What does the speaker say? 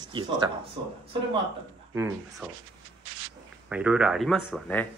言ってたの。そうだ、それもあったんだ。うん、そう。まあ、いろいろありますわね。